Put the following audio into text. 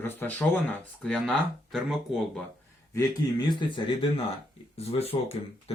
Розташована скляна термоколба, в якій міститься рідина з високим